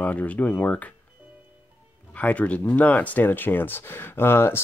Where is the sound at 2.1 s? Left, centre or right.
Centre.